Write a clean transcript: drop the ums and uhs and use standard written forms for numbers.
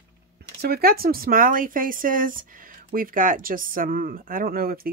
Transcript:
So we've got some smiley faces. We've got just some, I don't know if these